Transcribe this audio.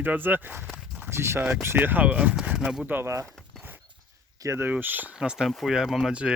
Drodzy, dzisiaj przyjechałem na budowę, kiedy już następuje, mam nadzieję,